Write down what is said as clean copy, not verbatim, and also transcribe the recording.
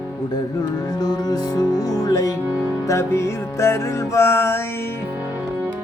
உடலுள்ளொரு சூளை தவிர்த்தருள்வாய்.